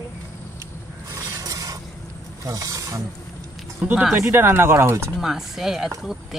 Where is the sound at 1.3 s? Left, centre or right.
Right.